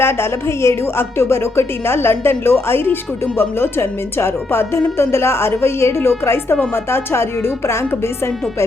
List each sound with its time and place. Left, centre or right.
0.0 s speech: left